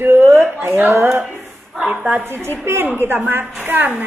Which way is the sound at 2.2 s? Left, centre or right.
Right.